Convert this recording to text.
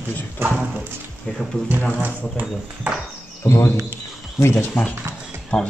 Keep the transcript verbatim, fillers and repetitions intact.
Jaka podwójna warstwa tego. Podłogi. Widać, masz. Patrz.